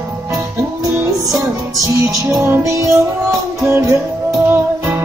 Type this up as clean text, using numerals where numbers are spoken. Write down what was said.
当你想起这没用的人。